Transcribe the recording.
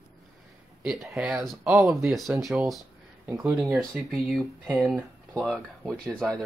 It has all of the essentials, including your CPU pin plug, which is either